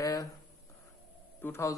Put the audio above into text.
2000।